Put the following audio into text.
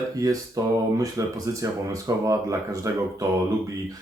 Jest to, myślę, pozycja obowiązkowa dla każdego, kto lubi